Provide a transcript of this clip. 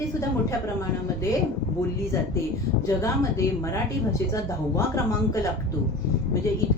सुद्धा मोठ्या प्रमाणामध्ये बोलली जाते. जगामध्ये मराठी भाषेचा 10वा क्रमांक लागतो. म्हणजे.